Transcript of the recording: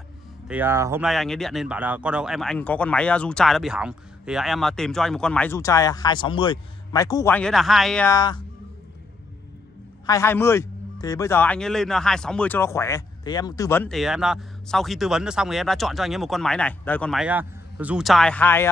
Thì hôm nay anh ấy điện lên bảo là con em anh có con máy Yuchai đã bị hỏng. Thì em tìm cho anh một con máy Yuchai 260. Máy cũ của anh ấy là 220. Thì bây giờ anh ấy lên 260 cho nó khỏe. Thì em tư vấn, thì em đã sau khi tư vấn xong thì em đã chọn cho anh ấy một con máy này. Đây, con máy Yuchai.